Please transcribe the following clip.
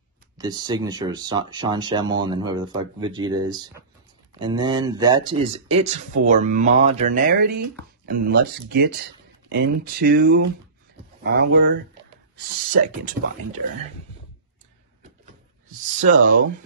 The signature is Sean Schemmel and then whoever the fuck Vegeta is. And then that is it for Modernity. And let's get into our second binder. So,